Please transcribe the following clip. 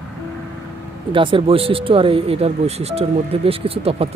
গাছের বৈশিষ্ট্য আর এটার বৈশিষ্ট্যের মধ্যে বেশ কিছু তফাৎ।